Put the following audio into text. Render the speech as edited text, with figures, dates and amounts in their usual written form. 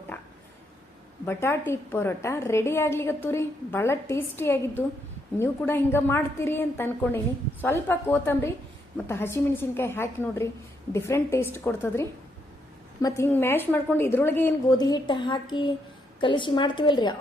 ಬಟಾಟಿ paratha ready ಆಗ್ಲಿಕತ್ತು ರೀ. ಭಾಳ ಟೇಸ್ಟಿಯಾಗಿದ್ದು. ನೀವು ಕೂಡ ಹಿಂಗೆ ಮಾಡ್ತೀರಿ ಅಂತ ಅನ್ಕೊಂಡೀನಿ. ಸ್ವಲ್ಪ ಕೊತ್ತಂಬರಿ ಮತ್ತು ಹಸಿಮೆಣಸಿನ್ಕಾಯಿ ಹಾಕಿ ನೋಡ್ರಿ, ಡಿಫ್ರೆಂಟ್ ಟೇಸ್ಟ್ ಕೊಡ್ತದ್ರಿ. ಮತ್ತು ಹಿಂಗೆ ಮ್ಯಾಶ್ ಮಾಡ್ಕೊಂಡು ಇದ್ರೊಳಗೆ ಏನು ಗೋಧಿ ಹಿಟ್ಟು ಹಾಕಿ ಕಲಸಿ ಮಾಡ್ತೀವಲ್ರಿ.